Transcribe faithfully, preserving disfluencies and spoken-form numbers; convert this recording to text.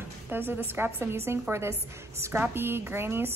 Those are the scraps I'm using for this scrappy granny